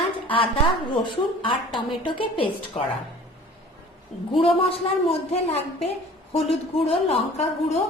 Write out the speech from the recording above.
আদা, রসুন আর টমেটোকে পেস্ট করা। গুঁড়ো মশলার মধ্যে লাগবে হলুদ গুঁড়ো, লঙ্কা গুঁড়ো।